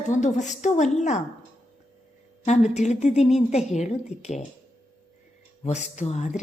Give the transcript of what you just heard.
ಒಂದು ವಸ್ತುವಲ್ಲ ನಾನು ತಿಳಿದಿದ್ದೀನಿ ಅಂತ ಹೇಳೋದಕ್ಕೆ. ವಸ್ತು ಆದರೆ.